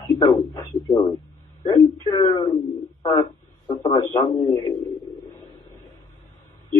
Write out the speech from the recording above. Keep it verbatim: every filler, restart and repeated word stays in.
C'est oui, c'est oui. Donc, ça ne sera jamais.